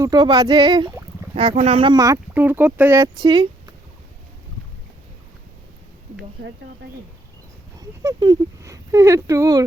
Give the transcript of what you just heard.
2টো বাজে, এখন আমরা মাঠ ট্যুর করতে যাচ্ছি। 10,000 টাকা প্যাকেজ। ট্যুর।